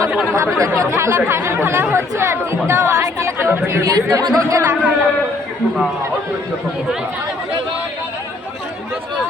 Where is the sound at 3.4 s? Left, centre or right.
Right.